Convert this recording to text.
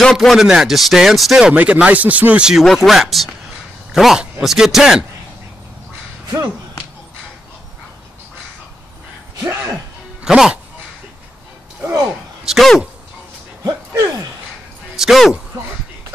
Jump one in that. Just stand still. Make it nice and smooth so you work reps. Come on. Let's get 10. Come on. Let's go. Let's go.